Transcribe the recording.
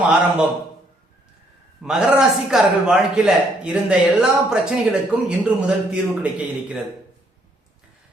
ஆரம்பம். மகர ராசிக்காரர்கள் வாழ்க்கையில இருந்த எல்லா பிரச்சனைகளுக்கும் இன்று முதல் தீர்வு கிடைக்க இருக்கிறது.